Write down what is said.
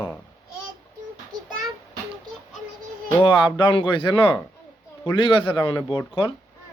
এইটো কিতাপ এনেকে এনেকে। অ', আপ ডাউন কৰিছে ন? ফুলি গৈছে তাৰমানে বৰ্ডখন।